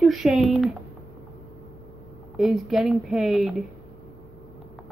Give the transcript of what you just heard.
Duchene is getting paid.